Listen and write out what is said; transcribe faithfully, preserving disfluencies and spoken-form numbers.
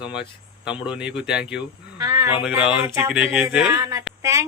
So much తమ్ముడు, నీకు thank you. వంద గ్రాములు చికెన్ ఎగేసి. Thank.